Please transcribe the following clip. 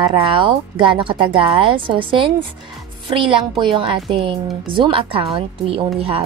Araw, gaano katagal. So, since free lang po yung ating Zoom account, we only have